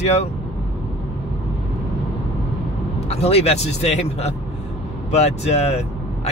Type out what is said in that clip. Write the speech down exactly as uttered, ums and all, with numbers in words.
I believe that's his name. But uh, I